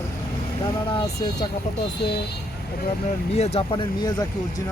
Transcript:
Banana আছে, চাকাপাত আছে, তারপর আপনার জাপানের মিয়াজাকি অরিজিনাল।